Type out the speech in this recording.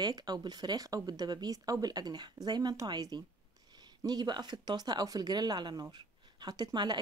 أو بالفراخ أو بالدبابيس أو بالاجنحه زي ما انتوا عايزين. نيجي بقى في الطاسه أو في الجريل على النار، حطيت معلقه.